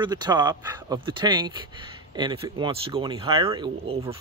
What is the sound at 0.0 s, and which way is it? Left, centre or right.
Speech, centre.